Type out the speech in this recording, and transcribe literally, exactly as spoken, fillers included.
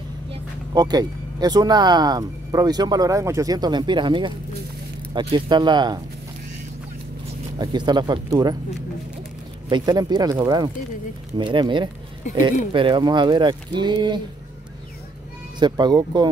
Ok, es una provisión valorada en ochocientos lempiras, amiga. Aquí está la, aquí está la factura. veinte lempiras le sobraron. Sí, sí, sí. Mire, mire. Eh, pero vamos a ver aquí. Se pagó con